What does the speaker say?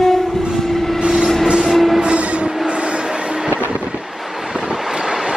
(no speech)